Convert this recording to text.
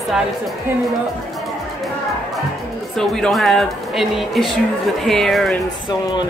Decided to pin it up so we don't have any issues with hair and so on.